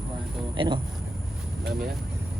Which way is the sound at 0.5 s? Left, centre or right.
Right.